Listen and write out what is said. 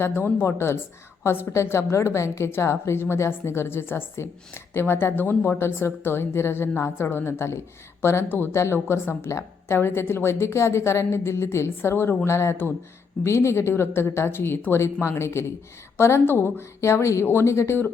दोन बॉटल्स हॉस्पिटलच्या ब्लड बँकेच्या फ्रीजमध्ये असणे गरजेचं असते. तेव्हा त्या दोन बॉटल्स रक्त इंदिराजींना चढवण्यात आले, परंतु त्या लवकर संपल्या. त्यावेळी तेथील वैद्यकीय अधिकाऱ्यांनी दिल्लीतील सर्व रुग्णालयातून बी निगेटिव्ह रक्तगटाची त्वरित मागणी केली, परंतु यावेळी ओ निगेटिव्ह.